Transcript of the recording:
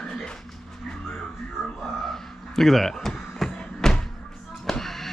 Look at that.